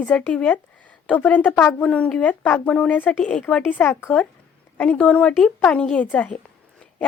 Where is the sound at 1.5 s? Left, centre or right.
Left.